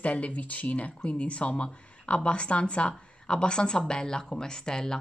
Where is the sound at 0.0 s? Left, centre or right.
Left.